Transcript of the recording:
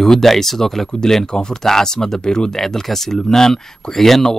Yuhuudda ay sidoo kale ku dileen koonfurta caasimadda Bayruut ee dalkaasi Lubnaan, ku-xigeenna.